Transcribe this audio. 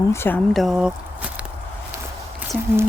องสามดอก จ้า